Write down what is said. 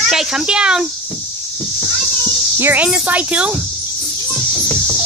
Okay, come down. You're in the slide too?